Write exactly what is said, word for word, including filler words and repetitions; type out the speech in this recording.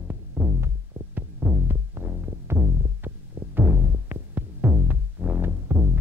(no speech)